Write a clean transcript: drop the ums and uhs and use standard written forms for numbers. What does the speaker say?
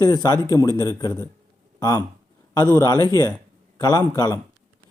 சாதிக்க முடிந்திருக்கிறது. ஆம், அது ஒரு அழகிய கலாம் காலம்.